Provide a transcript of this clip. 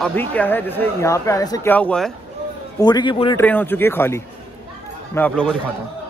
अभी क्या है, जैसे यहाँ पे आने से क्या हुआ है, पूरी की पूरी ट्रेन हो चुकी है खाली। मैं आप लोगों को दिखाता हूँ।